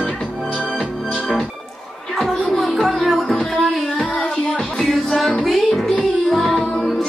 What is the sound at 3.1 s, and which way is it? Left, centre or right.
Music, centre.